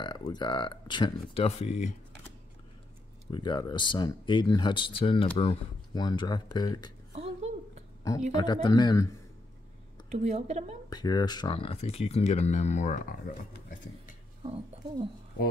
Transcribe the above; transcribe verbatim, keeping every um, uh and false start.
Right, we got Trent McDuffie. We got us some Aidan Hutchinson, number one draft pick. Oh, look. You got Oh, I got the mem. Do we all get a mem? Pierre Strong. I think you can get a mem or an auto, I think. Oh, cool. Well,